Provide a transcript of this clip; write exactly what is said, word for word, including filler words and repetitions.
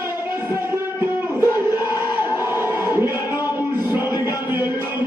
We are nobles from the Gambia. We love.